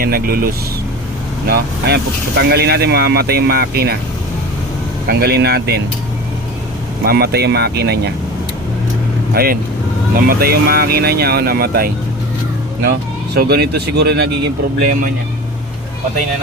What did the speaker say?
Naglulus, no? Ayan, tanggalin natin, mamamatay yung makina. Tanggalin natin. Mamatay yung makina niya. Ayun, namatay yung makina niya, oh, namatay. No? So ganito siguro nagiging problema niya. Patay na.